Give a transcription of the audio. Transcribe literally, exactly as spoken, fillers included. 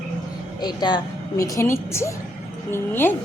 এটা মেখে নিচ্ছি, নিয়ে।